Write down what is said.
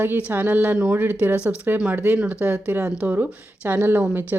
ಚಾನಲ್ನ ನೋಡಿರ್ತೀರ, ಸಬ್ಸ್ಕ್ರೈಬ್ ಮಾಡದೇ ನೋಡ್ತಾ ಇರ್ತೀರ ಅಂಥವ್ರು ಚಾನಲ್ನ ಒಮ್ಮೆ ಚೆಕ್.